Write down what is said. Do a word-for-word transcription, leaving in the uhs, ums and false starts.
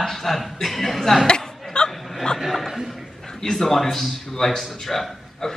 It's not, it's not. He's the one who's, who likes the trip. Okay.